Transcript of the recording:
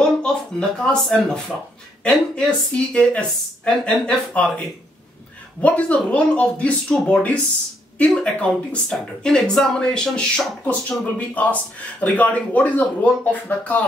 Role of NACAS and NFRA, NACAS and NFRA. What is the role of these two bodies in accounting standard? In examination, short question will be asked regarding what is the role of NACAS.